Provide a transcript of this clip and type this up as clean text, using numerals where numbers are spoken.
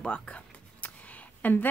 Book. And